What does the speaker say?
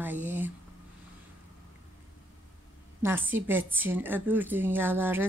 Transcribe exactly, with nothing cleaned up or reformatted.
Nasip etsin öbür dünyaları.